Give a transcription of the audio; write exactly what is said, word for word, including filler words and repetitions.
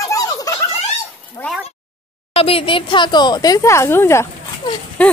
अभी तीर्था को, तीर्था घूम जा।